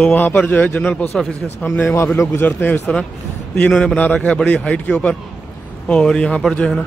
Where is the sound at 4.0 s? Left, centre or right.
Left.